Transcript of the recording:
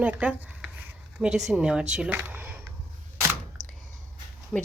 একটা মেডিসিন নেওয়ার ছিল।